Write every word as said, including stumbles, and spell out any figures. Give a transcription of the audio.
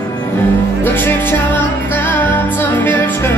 Lecz nie chciała tam zamieszkać.